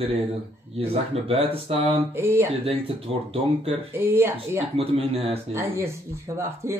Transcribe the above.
De reden. Je zag me buiten staan, je denkt het wordt donker, dus ik moet hem in huis nemen. En je wacht heel.